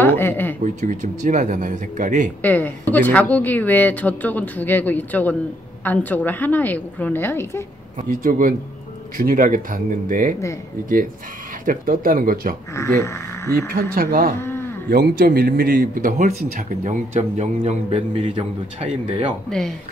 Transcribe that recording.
예. 이쪽이 좀 진하잖아요, 색깔이. 예. 그리고 자국이 왜 저쪽은 두 개고 이쪽은 안쪽으로 하나이고 그러네요, 이게? 이쪽은 균일하게 닿는데 이게 살짝 떴다는 거죠. 이게 이 편차가 0.1mm보다 훨씬 작은 0.00 몇 mm 정도 차이인데요. 네.